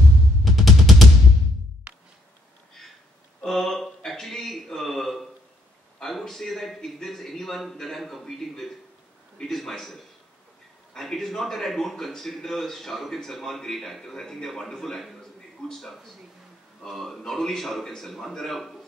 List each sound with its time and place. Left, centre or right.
0.5 s music: centre
3.4 s a sound: centre
9.4 s a man's voice: centre